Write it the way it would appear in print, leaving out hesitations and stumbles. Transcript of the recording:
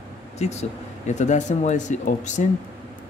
ټیک سو. یا ته داسې هم وایي سي opsin.